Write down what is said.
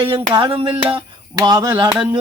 കാണുന്നില്ല, വാതിലടഞ്ഞു.